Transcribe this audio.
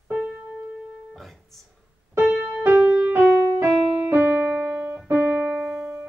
1.